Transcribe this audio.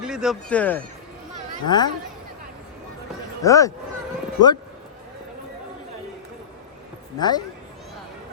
दबत. हा, होय, नाही.